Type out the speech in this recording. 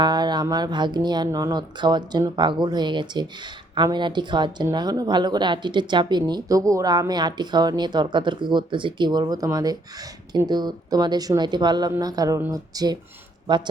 আর আমার ভাগ্নি আর ননদ খাওয়ার জন্য পাগল হয়ে গেছে আমের আটি খাওয়ার জন্য। এখনও ভালো করে আটিটা চাপেনি, তবু ওরা আমে আটি খাওয়া নিয়ে তর্কাতর্কি করতেছে, কী বলবো তোমাদের, কিন্তু তোমাদের শোনাইতে পারলাম না, কারণ হচ্ছে বাচ্চা।